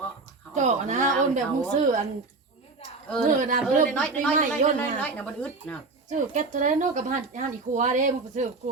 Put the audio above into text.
เจาะนะโอนแบบมึงซื้ออัน เออ เออนะ เออน้อยๆน้อยๆน้อยๆน้อยๆนะบ่อึดนะ ซื้อแก๊สเท่าไรเนาะกับหันอีครัวเด้มึงไปซื้อครัว